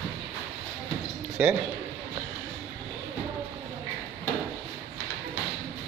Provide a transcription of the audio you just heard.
سير.